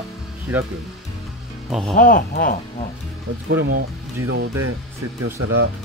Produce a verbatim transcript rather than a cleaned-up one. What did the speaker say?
開く。はあはあはあ。これも自動で設定をしたら。